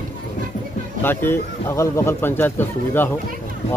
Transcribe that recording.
ताकि अगल बगल पंचायत का सुविधा हो।